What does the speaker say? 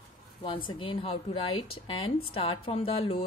Once again, how to write N? Start from the lower